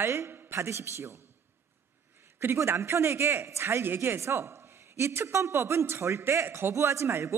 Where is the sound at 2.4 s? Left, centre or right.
Right.